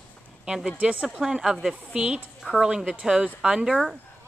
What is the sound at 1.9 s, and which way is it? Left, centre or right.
A woman's voice, right.